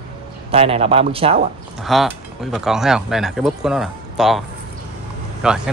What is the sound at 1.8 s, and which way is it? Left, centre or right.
Speech, centre.